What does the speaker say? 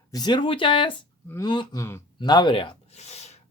Взірвуть АЕС? Навряд.